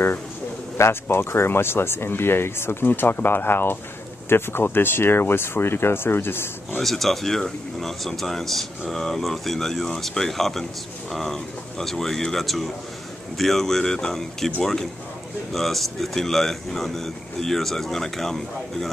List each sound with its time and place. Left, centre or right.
1.0 s speech: left
6.8 s speech: centre